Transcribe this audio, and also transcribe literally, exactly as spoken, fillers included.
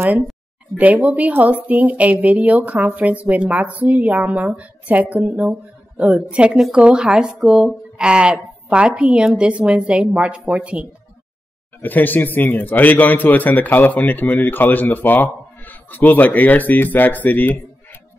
They will be hosting a video conference with Matsuyama Technical, uh, Technical High School at five P M this Wednesday, March fourteenth. Attention seniors, are you going to attend the California Community College in the fall? Schools like A R C, Sac City,